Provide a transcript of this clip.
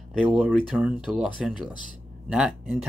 They will return to Los Angeles. Not in